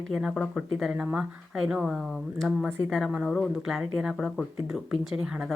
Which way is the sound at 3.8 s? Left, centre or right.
Centre.